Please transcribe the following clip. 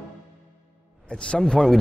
At some point we